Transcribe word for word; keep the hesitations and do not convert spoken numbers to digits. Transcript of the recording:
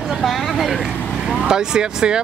Tay xếp xếp.